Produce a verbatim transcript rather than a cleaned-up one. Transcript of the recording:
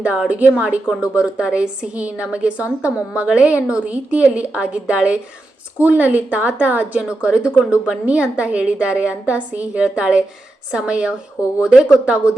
ಅಡುಗೆ ಮಾಡಿಕೊಂಡು ಬರುತ್ತಾರೆ. ಸಿಹಿ ನಮಗೆ ಸ್ವಂತ ಮೊಮ್ಮಗಳೇ ಎನ್ನೋ ರೀತಿಯಲ್ಲಿ ಆಗಿದ್ದಾಳೆ. ಸ್ಕೂಲ್ನಲ್ಲಿ ತಾತ ಅಜ್ಜಿಯನ್ನು ಕರೆದುಕೊಂಡು ಬನ್ನಿ ಅಂತ ಹೇಳಿದ್ದಾರೆ ಅಂತ ಸಿಹಿ ಹೇಳ್ತಾಳೆ. ಸಮಯ ಹೋಗೋದೇ ಗೊತ್ತಾಗೋದಿಲ್ಲ.